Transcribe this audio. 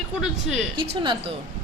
করেছে? কিছু না তো।